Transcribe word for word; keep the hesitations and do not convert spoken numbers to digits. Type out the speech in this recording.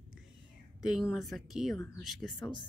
Tem umas aqui, ó, acho que é salsinha.